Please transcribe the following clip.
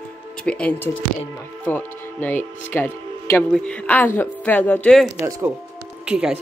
to be entered in my Fortnite skin giveaway. And without further ado, let's go. Okay guys,